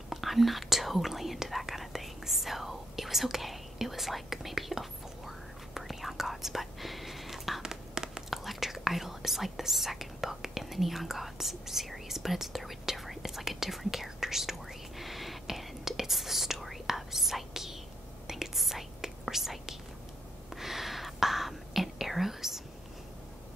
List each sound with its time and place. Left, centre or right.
0.1 s whispering: centre
7.6 s whispering: centre
8.3 s whispering: centre